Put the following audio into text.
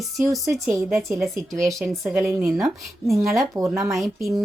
Misuse ചെയ്ത ചില സിറ്റുവേഷൻസുകളിൽ നിന്നും നിങ്ങൾ പൂർണ്ണമായും.